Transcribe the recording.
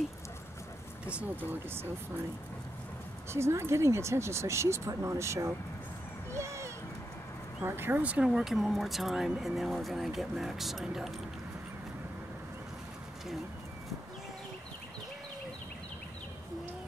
This little dog is so funny. She's not getting the attention, so she's putting on a show. Yay! All right, Carol's going to work him one more time, and then we're going to get Max signed up. Down. Yay! Yay! Yay!